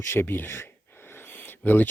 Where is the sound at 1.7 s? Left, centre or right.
Left.